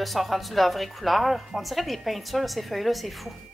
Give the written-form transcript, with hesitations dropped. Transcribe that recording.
Ils sont rendus de leur vraie couleur. On dirait des peintures, ces feuilles-là, c'est fou.